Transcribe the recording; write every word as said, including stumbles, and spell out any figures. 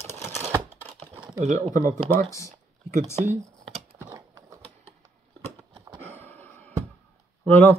As I open up the box, you can see right off.